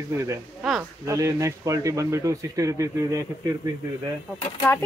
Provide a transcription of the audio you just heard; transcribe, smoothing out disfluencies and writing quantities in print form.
ಇದೆ. ಇದರಲ್ಲಿ next quality ಬಂದ್ಬಿಟ್ಟು 60 ರುಪೀಸ್ ಇದೆ, 50 ರುಪೀಸ್ ಇದೆ. Okay, starting.